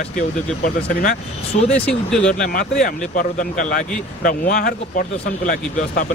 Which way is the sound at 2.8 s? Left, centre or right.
Left.